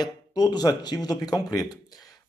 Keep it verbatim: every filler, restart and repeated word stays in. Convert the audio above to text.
Todos os ativos do Picão Preto.